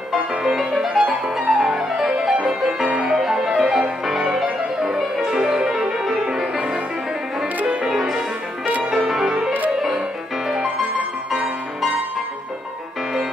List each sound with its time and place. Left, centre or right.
0.3 s music: centre
7.6 s music: centre